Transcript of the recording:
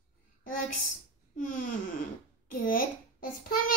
It looks good. Let's put